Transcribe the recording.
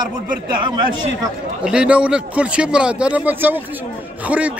البرد تاعهم مع الشيفه. اللي ناولك كل شيء مراد، أنا ما تسوقتش خريب.